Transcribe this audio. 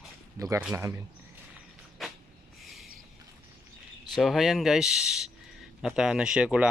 Lugar namin. So ayan guys, at na-share ko lang.